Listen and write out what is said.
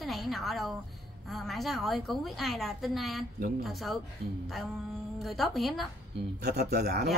Cái này cái nọ đồ, mạng xã hội cũng không biết ai là tin ai anh. Đúng rồi. Thật sự. Tại người tốt thì hiếm đó. Ừ. Thật thật giả giả đúng không?